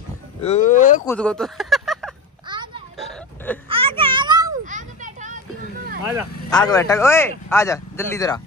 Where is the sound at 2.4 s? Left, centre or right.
Centre.